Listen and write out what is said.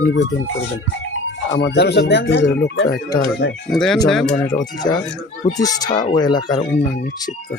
নিবেদন করবেন। আমাদের এই উদ্যোগের লক্ষ্য একটাই, জনগণের অধিকার প্রতিষ্ঠা ও এলাকার উন্নয়ন নিশ্চিত করা।